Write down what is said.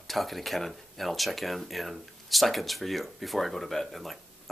Talking to Kennon, and I'll check in in seconds for you before I go to bed in like